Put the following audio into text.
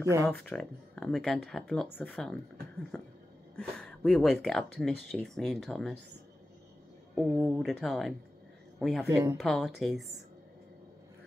Look after him, and we're going to have lots of fun. We always get up to mischief, me and Thomas. All the time. We have little parties.